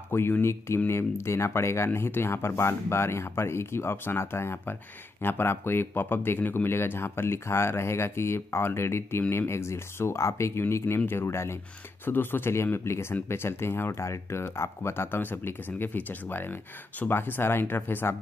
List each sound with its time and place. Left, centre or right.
0.4 s speech: left
12.0 s speech: left